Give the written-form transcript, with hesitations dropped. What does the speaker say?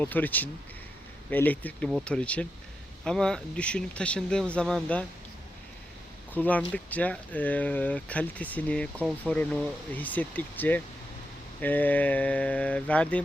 Motor için ve elektrikli motor için. Ama düşünüp taşındığım zaman da kullandıkça kalitesini, konforunu hissettikçe verdiğim